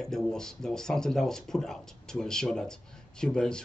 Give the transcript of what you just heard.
There was something that was put out to ensure that Cubans.